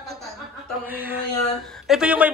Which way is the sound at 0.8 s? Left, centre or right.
Centre.